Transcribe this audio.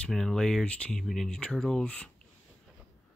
X-Men and Layers, Teenage Mutant Ninja Turtles.